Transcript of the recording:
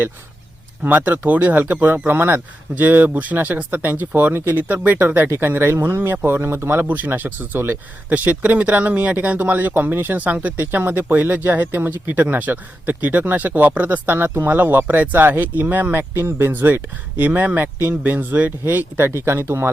मात्र थोडी हलक्या प्रमाणात जे बुरशीनाशक असतात त्यांची फवारणी केली तर बेटर त्या ठिकाणी राहील, म्हणून मी या फवारणीमध्ये तुम्हाला बुरशीनाशक सुचवले. तर शेतकरी मित्रांनो, मी या ठिकाणी तुम्हाला जे कॉम्बिनेशन सांगतो त्याच्यामध्ये पहिलं जे आहे ते म्हणजे कीटकनाशक. तर कीटकनाशक वापरत असताना तुम्हाला वापरायचं आहे इमॅमॅक्टिन बेन्झोएट. इमॅमॅक्टिन बेन्झोएट हे त्या ठिकाणी तुम्हाला.